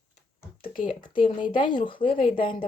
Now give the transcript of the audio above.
Такий активний день, рухливий день, де